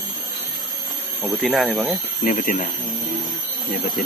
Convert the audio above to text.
Oh, betina nih Bang ya? Ini betina. Ini betina.